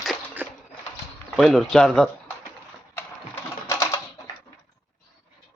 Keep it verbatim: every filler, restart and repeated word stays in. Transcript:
पहिलं चार दात.